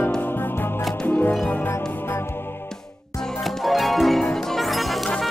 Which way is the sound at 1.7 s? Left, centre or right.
Left.